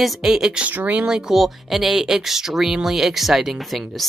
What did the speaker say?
Is a extremely cool and a extremely exciting thing to